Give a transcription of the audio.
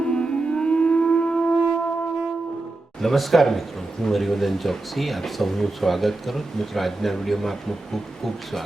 નમસ્કાર મિત્રો, હું હરિવદન ચોકસી આપ સૌનું સ્વાગત કરું છું. મિત્રો, આજના વિડીયોમાં આપનું ખૂબ ખૂબ સ્વાગત.